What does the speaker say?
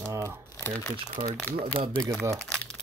Heritage card. Not that big of a.